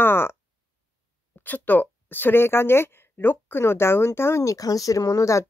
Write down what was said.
ちょっとそれがね、ロックのダウンタウンに関するものだっ